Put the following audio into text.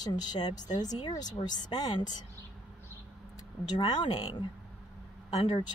Relationships, those years were spent drowning under